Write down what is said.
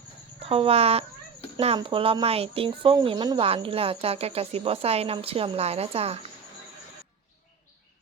เพราะว่า น้ำผลไม้ติงฟงนี่มันหวานอยู่แล้วจ้า แกก็สิบ่ใส่น้ำเชื่อมหลายนะจ้า